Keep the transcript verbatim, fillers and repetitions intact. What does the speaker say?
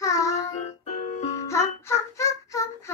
Ha ha ha ha ha.